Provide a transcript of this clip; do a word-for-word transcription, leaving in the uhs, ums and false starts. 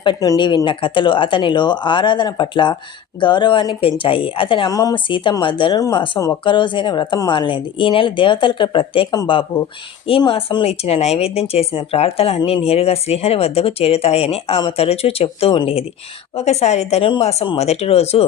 నుండి విన్న కథలు అతనిలో ఆరాధన పట్ల గౌరవాన్ని పెంచాయి. అతని అమ్మమ్మ సీతమ్మ ధనుర్మాసం ఒక్కరోజైనా వ్రతం మానలేదు. ఈ నెల దేవతలకు ప్రత్యేకం బాబూ. ఈ మాసంలో ఇచ్చిన నైవేద్యం, చేసిన ప్రార్థనలు అన్నీ నేరుగా శ్రీహరి వద్దకు చేరుతాయని ఆమె తరచూ చెబుతూ ఉండేది. ఒకసారి ధనుర్మాసం మొదటి రోజు.